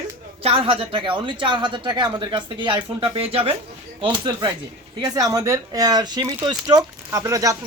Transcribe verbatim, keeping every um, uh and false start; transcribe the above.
চার হাজার টাকা, অনলি চার হাজার টাকায় আমাদের কাছ থেকে এই আইফোনটা পেয়ে যাবেন হোলসেল প্রাইজে, ঠিক আছে? আমাদের আহ, সীমিত স্টক, আপনারা যা।